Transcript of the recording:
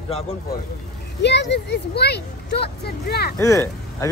Dragon ball. Yeah, this is white dots and black. Is it? Have